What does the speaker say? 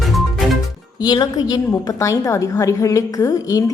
இலங்கையின் 35 அதிகாரிகளுக்கு இந்திய